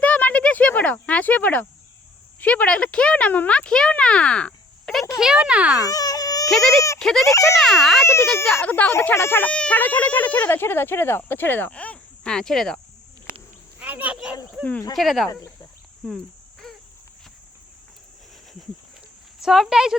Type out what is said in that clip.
তো মাটিতে শুয়ে পড়ো। হ্যাঁ, শুয়ে পড়ো, শুয়ে পড়ো। এটা খেও না মাম্মা, খেও না, ওটা খেও না। খেতে দিচ্ছে না। আচ্ছা ঠিক আছে, দাও দাও, ছাড়ো ছাড়ো ছাড়ো ছাড়ো ছাড়ো, ছেড়ে দাও, ছেড়ে দাও, ছেড়ে দাও, ছেড়ে দাও। হ্যাঁ, ছেড়ে দাও। ছেড়ে দাও। সবটাই।